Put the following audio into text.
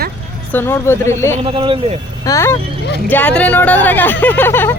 So ನೋಡ್ಬೋದ್ರಿ ಇಲ್ಲಿ. ಹಾ, ಜಾತ್ರೆ ನೋಡೋದ್ರಾಗ.